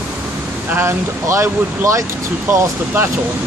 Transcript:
And I would like to pass the baton.